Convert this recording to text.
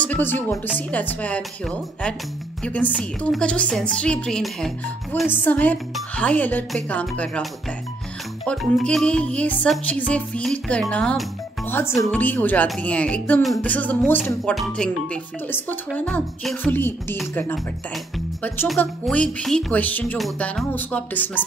Because you want to see, that's why I am here and you can see. तो उनका जो sensory brain है वो इस समय हाई अलर्ट पे काम कर रहा होता है और उनके लिए ये सब चीज़ें फील करना बहुत ज़रूरी हो जाती हैं एकदम। This is the most important thing they feel. तो इसको थोड़ा ना केयरफुली डील करना पड़ता है। बच्चों का कोई भी क्वेश्चन जो होता है ना, उसको आप डिसमिस